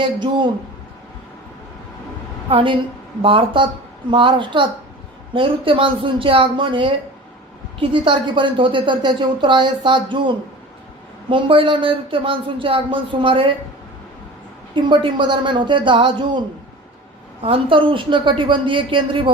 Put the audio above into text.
1 जून. आणि भारतात, महाराष्ट्रात नैऋत्य मान्सूनचे आगमन हे किती तारखेपर्यंत होते? तर त्याचे उत्तर आहे 7 जून. मुंबईला नैऋत्य मान्सूनचे आगमन सुमारे टिंबटिंब दरम्यान होते, 10 जून. आंतरउष्णकटिबंधीय केंद्रीय.